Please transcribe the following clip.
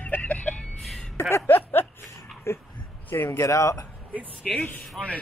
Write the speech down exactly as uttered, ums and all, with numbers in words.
Can't even get out. It skates on a